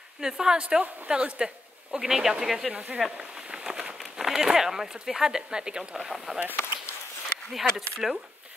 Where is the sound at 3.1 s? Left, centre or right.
Centre.